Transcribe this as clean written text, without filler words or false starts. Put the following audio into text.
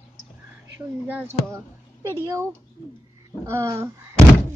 Showing you guys a video.